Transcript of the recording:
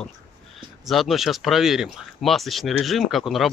Заодно сейчас проверим масочный режим, как он работает.